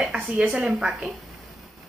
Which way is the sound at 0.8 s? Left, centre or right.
Centre.